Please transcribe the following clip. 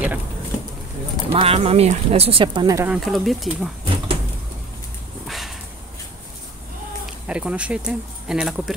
Mamma mia, adesso si appannerà anche l'obiettivo. La riconoscete? È nella copertina.